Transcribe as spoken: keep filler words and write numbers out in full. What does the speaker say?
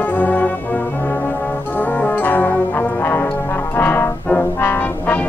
(no speech)